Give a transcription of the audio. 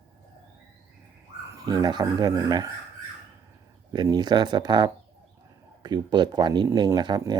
นี่นะครับเพื่อนเห็นไหม เหรียญนี้ก็สภาพ ผิวเปิดกว่านิดนึงนะครับเนี่ย